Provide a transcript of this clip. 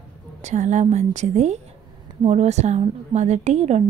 చాలా మంచిది. మూడవ శ్రావణ మొదటి రెండు.